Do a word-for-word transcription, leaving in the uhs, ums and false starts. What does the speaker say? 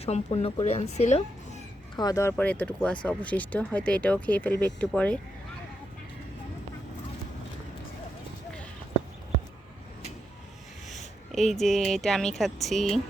সম্পূর্ণ করে আনছিল। খাওয়া দাওয়ার পরে এতটুকু আছে অবশিষ্ট, হয়তো এটাও খেয়ে ফেলবে একটু পরে। এই যে এটা আমি খাচ্ছি।